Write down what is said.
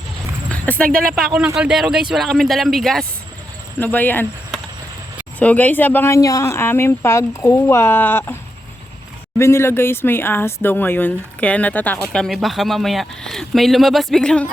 Tapos nagdala pa ako ng kaldero, guys. Wala kami dalang bigas. Ano ba yan? So guys, abangan nyo ang aming pagkuha. Sabi nila guys, may ahas daw ngayon. Kaya natatakot kami. Baka mamaya may lumabas biglang.